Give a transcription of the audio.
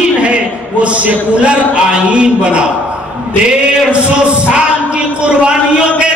है वो सेकुलर आईन बना। 150 साल की कुर्बानियों के।